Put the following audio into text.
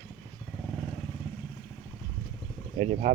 เดี๋ยวจะพา